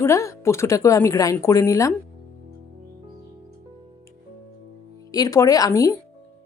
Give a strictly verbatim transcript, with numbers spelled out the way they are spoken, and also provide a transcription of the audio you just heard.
বন্ধুরা, পোস্তটাকেও আমি গ্রাইন্ড করে নিলাম। এরপরে আমি